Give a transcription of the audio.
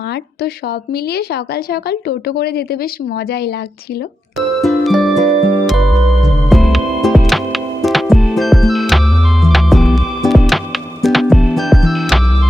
মাঠ, তো সব মিলিয়ে সকাল সকাল টোটো করে যেতে বেশ মজাই লাগছিল।